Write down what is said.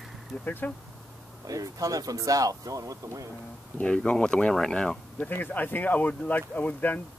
You think so? It's coming from south. Going with the wind. Yeah, you're going with the wind right now. The thing is, I think I would then.